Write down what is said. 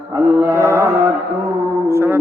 সবাই।